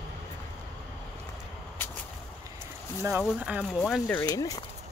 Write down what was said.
Now I'm wondering